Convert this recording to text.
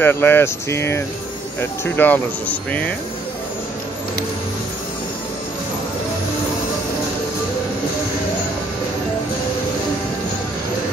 That last 10 at $2 a spin.